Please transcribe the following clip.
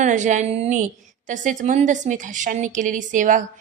नजरांनी तसेच मंद स्मित हास्यांनी केलेली सेवा.